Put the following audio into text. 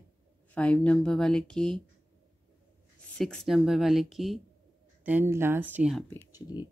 5 number वाले की, 6 number वाले की, then last यहाँ पे। चलिए।